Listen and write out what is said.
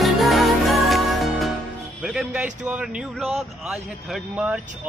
Welcome guys to our new vlog. आज है 3 मार्च।